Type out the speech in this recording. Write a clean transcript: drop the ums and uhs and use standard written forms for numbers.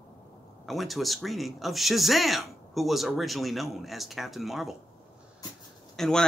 I went to a screening of Shazam, who was originally known as Captain Marvel. And when